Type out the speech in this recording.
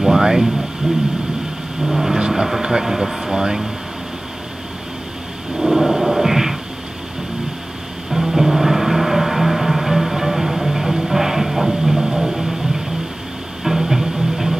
Y. He does an uppercut and you go flying.